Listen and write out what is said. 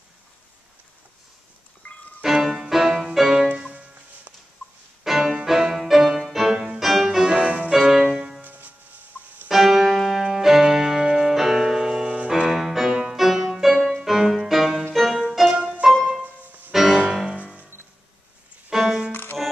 (no speech)